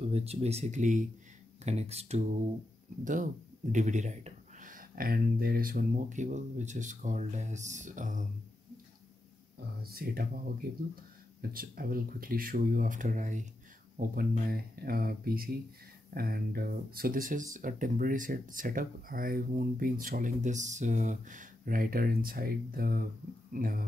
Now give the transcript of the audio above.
Which basically connects to the DVD writer. And there is one more cable which is called as SATA power cable, which I will quickly show you after I open my PC. And so this is a temporary setup. I won't be installing this writer inside the